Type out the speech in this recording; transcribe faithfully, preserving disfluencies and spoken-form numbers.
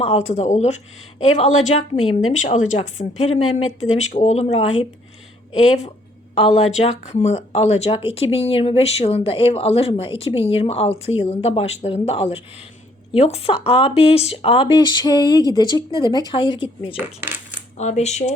altıda olur. Ev alacak mıyım demiş, alacaksın. Peri Mehmet de demiş ki oğlum Rahip ev alacak mı? Alacak. iki bin yirmi beş yılında ev alır mı? iki bin yirmi altı yılında başlarında alır. Yoksa A B, A B Ş'ye gidecek ne demek? Hayır, gitmeyecek. A B Ş.